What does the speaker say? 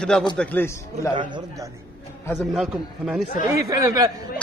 ضدك ليش؟ رد عليه، رد عليه. هزمناكم 8-7. اي فعلا فعلا.